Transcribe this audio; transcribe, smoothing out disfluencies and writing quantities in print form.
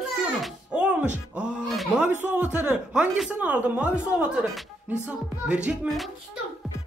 Tutuyorum. O almış. Aa, mavi su avatarı. Hangisini aldın? Mavi su avatarı. Nisa verecek mi? Uçtum.